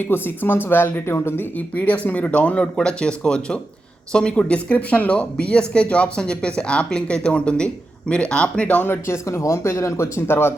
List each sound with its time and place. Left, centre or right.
0.0 s speech: left
1.5 s speech: left
8.9 s speech: left